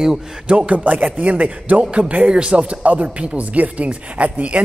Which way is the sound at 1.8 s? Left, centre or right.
Right.